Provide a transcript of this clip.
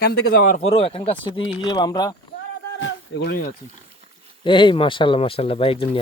এখান থেকে যাওয়ার পরেও এখানকার স্মৃতি হিসেবে আমরা এগুলো নিয়ে যাচ্ছি। এই মাশাআল্লাহ মাশাআল্লাহ ভাই, একজন নিয়ে।